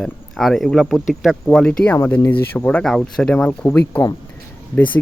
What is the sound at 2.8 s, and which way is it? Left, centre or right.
Speech, centre.